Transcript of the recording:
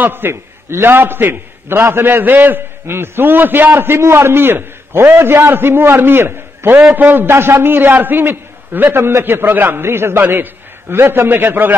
Matësin, lapsin, drasën e zezë, mësues i arsimuar mirë, hoxhë i arsimuar mirë, popull dashamir i arsimit, vetëm me këtë program, ndryshe s'ban hiç, vetëm me këtë program.